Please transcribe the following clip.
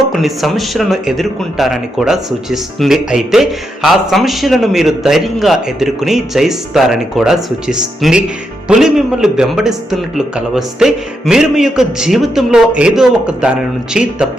కొన్ని సమస్యలను ఎదుర్కొంటారని కూడా సూచిస్తుంది. అయితే ఆ సమస్యలను మీరు ధైర్యంగా ఎదుర్కొని జయిస్తారని కూడా సూచిస్తుంది. పులి మిమ్మల్ని వెంబడిస్తున్నట్లు కలవస్తే మీరు మీ యొక్క జీవితంలో ఏదో ఒక దాని నుంచి